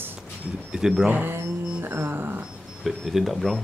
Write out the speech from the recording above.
Is it brown? Then Wait, is it dark brown?